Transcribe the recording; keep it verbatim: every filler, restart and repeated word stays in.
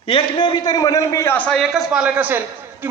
एकमेव मी तरी म्हणेल मी, असा एकच पालक असेल की.